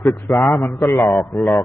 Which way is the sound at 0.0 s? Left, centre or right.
Left.